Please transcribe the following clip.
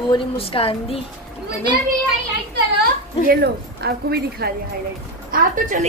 वो मुस्कान दी। मुझे भी हाईलाइट करो। ये लो, आपको भी दिखा दिया हाईलाइट। आप तो चले।